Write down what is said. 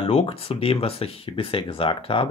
Analog zu dem, was ich bisher gesagt habe.